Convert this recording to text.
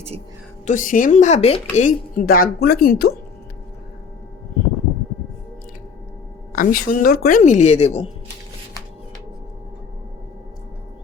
তো সেমভাবে এই দাগগুলো কিন্তু আমি সুন্দর করে মিলিয়ে দেব।